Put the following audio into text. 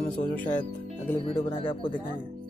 मैं सोचूं शायद अगले वीडियो बना के आपको दिखाएं।